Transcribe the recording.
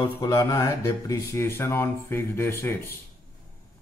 उसको लाना है depreciation on fixed assets.